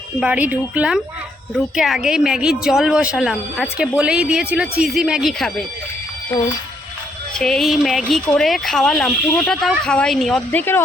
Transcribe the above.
বাড়ি ঢুকলাম, ঢুকে আগেই ম্যাগির জল বসালাম। আজকে বলেই দিয়েছিল চিজি ম্যাগি খাবে, তো সেই ম্যাগি করে খাওয়ালাম। পুরোটা তাও খাওয়াইনি, অর্ধেকেরও।